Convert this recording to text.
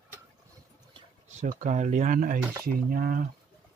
Sekalian IC-nya.